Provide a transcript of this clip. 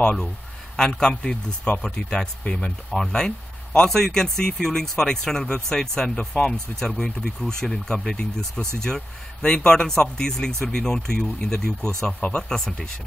Follow and complete this property tax payment online. Also, you can see few links for external websites and forms which are going to be crucial in completing this procedure. The importance of these links will be known to you in the due course of our presentation.